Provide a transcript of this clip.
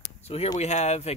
So here we have a